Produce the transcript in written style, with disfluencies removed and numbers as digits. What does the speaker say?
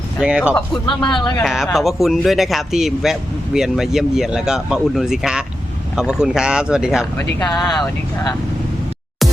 ยังไงขอบ ขอบคุณมากๆแล้วกัน ครับขอบพระคุณด้วยนะครับที่แวะเวียนมาเยี่ยมเยียนแล้วก็มาอุดหนุนสินค้าขอบพระคุณครับ สวัสดีครับ สวัสดีค่ะสวัสดีค่ะ